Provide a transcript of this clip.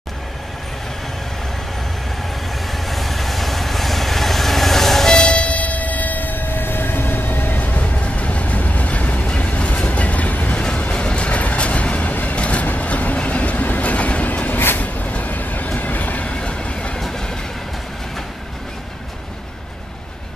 (no speech)